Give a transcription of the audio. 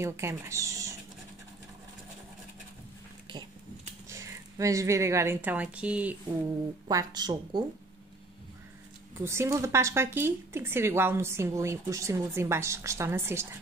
Cá em baixo. Ok. Vamos ver agora então aqui o quarto jogo. Que o símbolo da Páscoa aqui tem que ser igual no símbolo, os símbolos em baixo que estão na cesta.